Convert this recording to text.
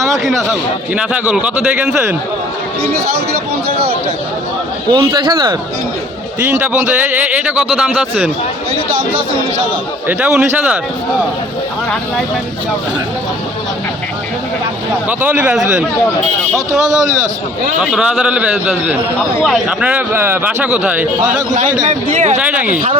আমার কিনা ছাগল। কিনা ছাগল কত দিয়ে কিনছেন? তিনটে ছাগল কিনা 50,000 টাকা। 50,000? তিনটা 50। এটা কত দাম চাচ্ছেন? এই দাম চাচ্ছে 19,000। এটা 19,000। কত হলে বেচবেন? 17,000 হলে বেচবো। 17,000 হলে বেচবেন। আপনার বাসা কোথায়? বাসা গুছাই। গোসাইডাঙ্গি।